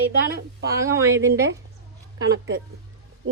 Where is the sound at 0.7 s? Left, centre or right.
Centre.